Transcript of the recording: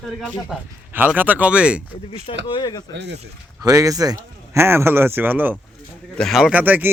হালখাতা কবে হয়ে গেছে? হ্যাঁ ভালো আছি, ভালো। তো হালখাতা কি?